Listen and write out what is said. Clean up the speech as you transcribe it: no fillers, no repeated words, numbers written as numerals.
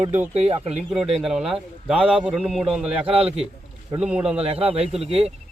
రోడ్డుకి అక్కడ link road అయిన దానివల్ల దాదాపు 200-300 ఎకరాలకి 200-300 ఎకరాల రైతులకి.